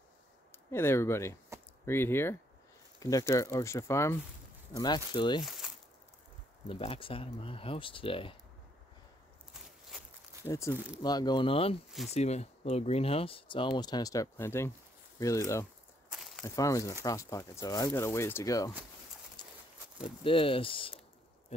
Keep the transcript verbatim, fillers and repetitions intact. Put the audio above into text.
Hey there everybody, Reed here, conductor at Orchestra Farm. I'm actually on the back side of my house today. It's a lot going on. You can see my little greenhouse. It's almost time to start planting. Really though, my farm is in a frost pocket, so I've got a ways to go. But this